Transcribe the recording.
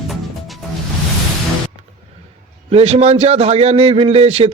रेशमांच्या धाग्यांनी विणले.